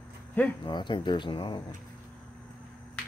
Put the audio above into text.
Here. No, I think there's another one.